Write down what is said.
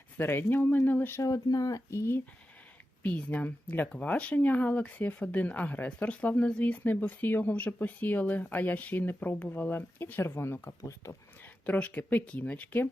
Середня у мене лише одна і пізня для квашення Galaxy F1, агресор славнозвісний, бо всі його вже посіяли, а я ще й не пробувала, і червону капусту. Трошки пекіночки.